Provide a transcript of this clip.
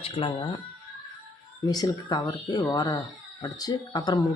வச்சுக்கலாங்க. மிஷினுக்கு கவருக்கு ஓரம் அடித்து அப்புறம்.